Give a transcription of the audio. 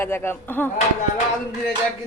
जागा. हा. झाला अजून.